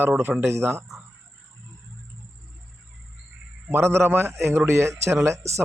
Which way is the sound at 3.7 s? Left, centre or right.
Right.